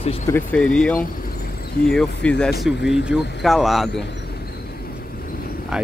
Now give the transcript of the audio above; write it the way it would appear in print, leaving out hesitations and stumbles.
Vocês preferiam que eu fizesse o vídeo calado. Aí.